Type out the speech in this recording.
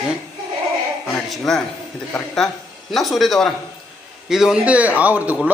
On ஆகிடுச்சுங்களா? இது கரெக்டாக என்ன சூரியத்தை வரேன். இது வந்து ஆகிறதுக்குள்ளே.